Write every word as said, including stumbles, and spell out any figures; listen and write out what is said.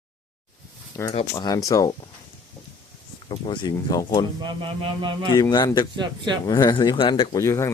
นะครับ อาหารเช้า กับพ่อสิงห์สองคน มามามามามา ทีมงานจาก แซ่บแซ่บ ทีมงานจากไปอยู่ทาง